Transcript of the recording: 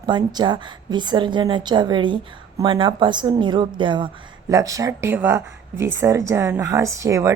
बाप्पांच्या विसर्जनाच्या वेळी मनापासून निरोप द्यावा. लक्षात ठेवा, विसर्जन हा शेवट.